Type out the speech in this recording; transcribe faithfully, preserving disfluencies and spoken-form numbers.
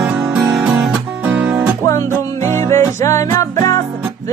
Quando me beija e me abraça.